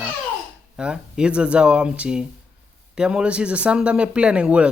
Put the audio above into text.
हा, इज्जत जावं आमची. त्यामुळेच हिचं समजा मी प्लॅनिंग ओळख.